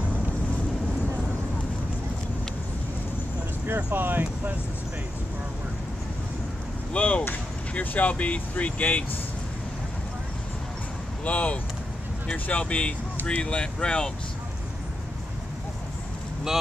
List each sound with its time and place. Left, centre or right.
3.6 s speech: right
6.9 s speech: left
11.2 s speech: left